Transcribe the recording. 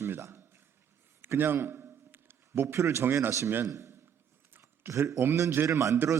그냥 목표를 정해놨으면 없는 죄를 만들어.